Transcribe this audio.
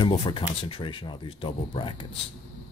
Symbol for concentration are these double brackets.